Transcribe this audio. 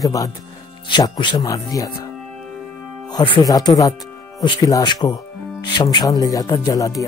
के बाद चाकू से मार दिया था और फिर रातों रात उसकी लाश को शमशान ले जाकर जला दिया।